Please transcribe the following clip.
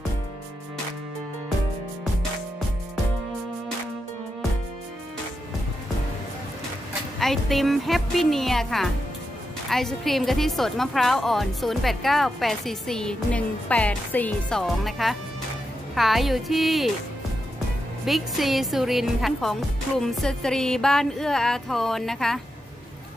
ไอติมแฮปปี้เนียค่ะ ไอศครีมกะทิสดมะพร้าวอ่อน 0898441842 นะคะ ขายอยู่ที่ บิ๊กซีสุรินทร์ของกลุ่มสตรีบ้านเอื้ออาทรนะคะ